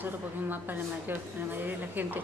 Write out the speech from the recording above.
Nosotros porque es más para la mayoría de la gente.